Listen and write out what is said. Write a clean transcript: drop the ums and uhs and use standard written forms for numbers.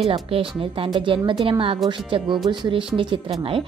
ലൊക്കേഷനിൽ തന്റെ ജന്മദിനം ആഘോഷിച്ച ഗോകുൽ സുരേഷിന്റെ ചിത്രങ്ങൾ.